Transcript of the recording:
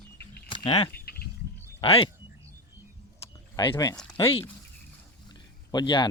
นะ ไป ไปทำไม เฮ้ย บ่ย่าน